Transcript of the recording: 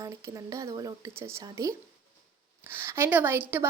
കാണിക്കുന്നുണ്ട്, അതുപോലെ ഒട്ടിച്ച് വെച്ചാൽ മതി. അതിന്റെ വൈറ്റ്.